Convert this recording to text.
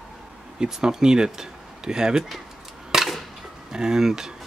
It's not needed to have it. And